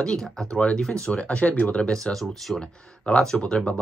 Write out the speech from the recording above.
Fatica a trovare il difensore, Acerbi potrebbe essere la soluzione. La Lazio potrebbe